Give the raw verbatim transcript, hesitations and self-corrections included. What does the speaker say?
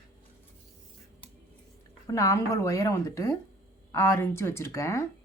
இப்போ நான் ஆம்கோல் உயரம் வந்துட்டு ஆறு இன்ச்சு வச்சுருக்கேன்.